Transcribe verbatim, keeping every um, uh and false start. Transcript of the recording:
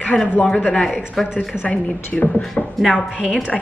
Kind of longer than I expected because I need to now paint. I